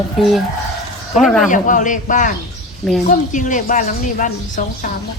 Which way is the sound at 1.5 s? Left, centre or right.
Left.